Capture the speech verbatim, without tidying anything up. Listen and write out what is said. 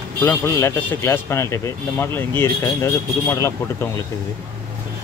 Full and full latest glass panel type. இந்த model எங்கேயும் இருக்காது. இந்த வந்து புது மாடலாக போட்டிருக்கேன் உங்களுக்கு இது.